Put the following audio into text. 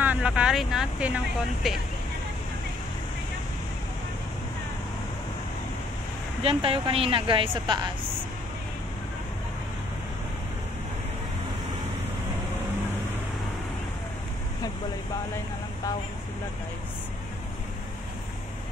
Lakarin natin ng konti. Diyan tayo kanina guys sa taas. Nagbalay-balay na lang tao na sila guys.